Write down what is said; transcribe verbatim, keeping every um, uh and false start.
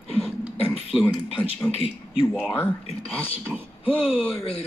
I'm fluent in Punch Monkey. You are? Impossible. Oh, I really